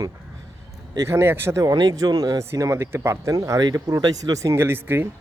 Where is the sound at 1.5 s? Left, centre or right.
Right.